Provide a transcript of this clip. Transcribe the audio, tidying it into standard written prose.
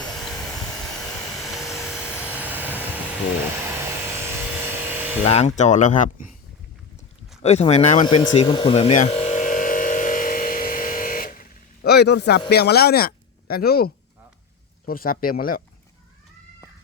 โอ้โห ล้างจอดแล้วครับ เอ้ยทำไมน้ำมันเป็นสีขุ่นๆแบบเนี้ย เอ้ยโทรศัพท์เปียกมาแล้วเนี่ยจันทู โทรศัพท์เปียกมาแล้ว